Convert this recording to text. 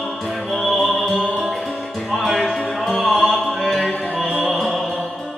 ても愛し合っていた。